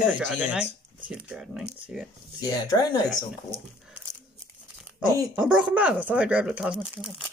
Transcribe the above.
The Dragonite. See the Dragonite. See it? Yeah, Dragonite's so cool. Oh, Unbroken Bonds. I thought I grabbed a Cosmic Dragon.